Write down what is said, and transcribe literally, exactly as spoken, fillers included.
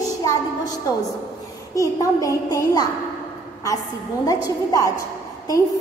Recheado e gostoso. E também tem lá a segunda atividade. Tem.